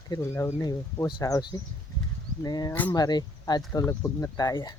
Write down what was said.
કર્યું લવ નહીં, ઓછા આવશે. ને અમારે આજ તો લગભગ નતા આવ્યા.